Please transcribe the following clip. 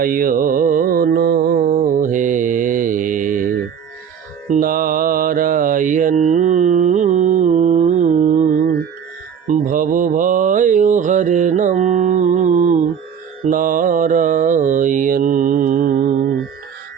হে Narayan ভবভয়হরণম Narayan.